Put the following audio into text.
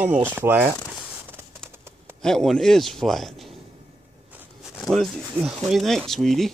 Almost flat. That one is flat. What do you think, sweetie?